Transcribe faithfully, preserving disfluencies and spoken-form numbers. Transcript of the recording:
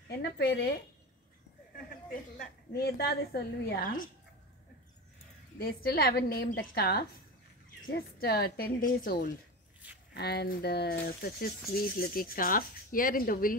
என்ன பேரு? நீ ஏதாவது சொல்லுவியா? They still haven't named the calf. Just uh, ten days old. And uh, such a sweet little calf here in the village.